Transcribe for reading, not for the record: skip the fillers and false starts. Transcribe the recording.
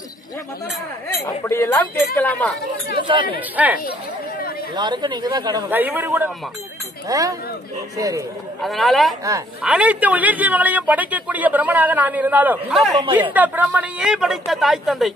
அப்படியெல்லாம் கேட்கலாமா? எல்லாருக்கும் நீங்க தான் கடவுள். இவரு கூட ஆமா. சரி. அதனால அனைத்து உயிர் ஜீவங்களையும் படைக்கக்கூடிய பிரம்மனாக நான் இருந்தாலும் இந்த பிரம்மனையே படைத்த தாய் தந்தை.